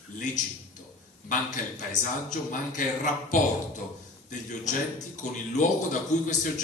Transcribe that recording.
l'Egitto. Manca il paesaggio, manca il rapporto degli oggetti con il luogo da cui questi oggetti.